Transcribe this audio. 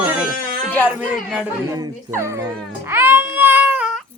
ఇటు మీరు ఇటు నడు.